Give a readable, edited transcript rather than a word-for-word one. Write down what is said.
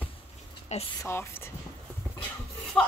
As soft.